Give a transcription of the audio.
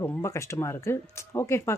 ரொம்ப கஷ்டமாக இருக்குது. ஓகே.